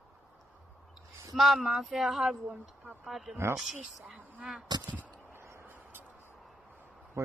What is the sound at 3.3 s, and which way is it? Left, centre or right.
Speech, right.